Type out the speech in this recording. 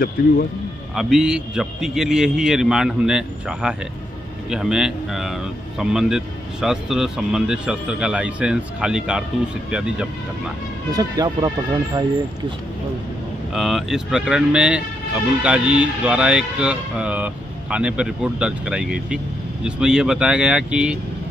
जब्ती भी हुआ था? अभी जब्ती के लिए ही ये रिमांड हमने चाहा है, क्योंकि हमें संबंधित शस्त्र का लाइसेंस, खाली कारतूस इत्यादि जब्त करना है। तो सर क्या पूरा प्रकरण था ये, किस इस प्रकरण में अबुल काजी द्वारा एक थाने पर रिपोर्ट दर्ज कराई गई थी, जिसमें ये बताया गया कि